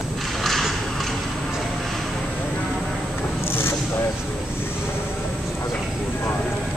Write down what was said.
That's fast, bro. I got 4 5.